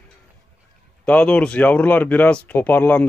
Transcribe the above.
Daha doğrusu yavrular biraz toparlandı.